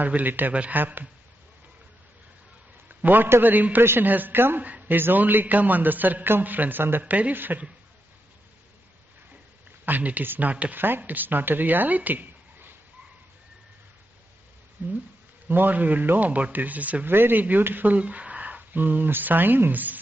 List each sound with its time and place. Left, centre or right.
0.0 s a man's voice: right
3.0 s a man's voice: right
7.1 s speech: right
7.3 s a man's voice: right
9.8 s a man's voice: right
10.8 s speech: right
14.8 s a man's voice: right
17.0 s speech: right
17.9 s speech: right